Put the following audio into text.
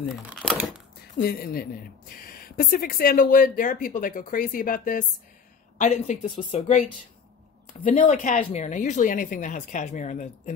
Pacific Sandalwood. There are people that go crazy about this. I didn't think this was so great. Vanilla Cashmere. Now, usually anything that has cashmere in